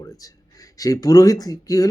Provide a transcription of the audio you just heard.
পড়েছে। সেই পুরোহিত কি হলো?